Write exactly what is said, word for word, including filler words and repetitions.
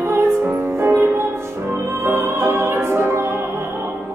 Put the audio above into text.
И молчать нам.